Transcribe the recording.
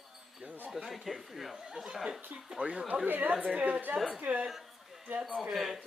Yeah, a special Thank you. toy for you. Yeah. All you have to do is go Okay, that's there and get good. That's good. That's Okay. good.